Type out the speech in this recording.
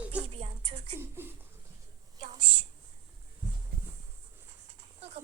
BBN Türk. Yanlış. Bakın.